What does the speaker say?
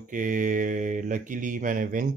कि लकीली मैंने विन।